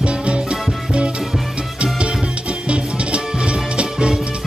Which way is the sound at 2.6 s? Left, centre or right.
Right.